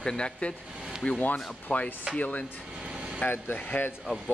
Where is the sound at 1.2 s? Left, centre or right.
Left.